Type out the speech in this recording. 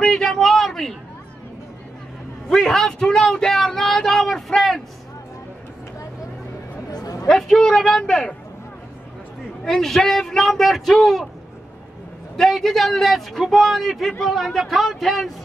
Freedom Army. We have to know they are not our friends. If you remember, in Geneva number 2, they didn't let Kobani people and the contents.